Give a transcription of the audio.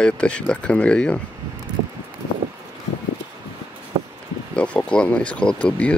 Aí o teste da câmera aí, ó. Dá o foco lá na escola Tobias.